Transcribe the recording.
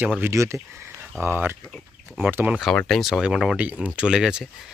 আমার ভিডিওতে। আর বর্তমান খাবার টাইম, সবাই মোটামুটি চলে গেছে।